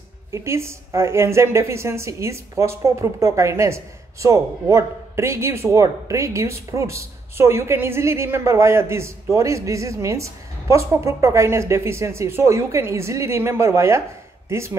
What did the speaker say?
It is enzyme deficiency is phosphofructokinase. So what tree gives what? Tree gives fruits. So you can easily remember via this. Doris disease means phosphofructokinase deficiency. So you can easily remember via this.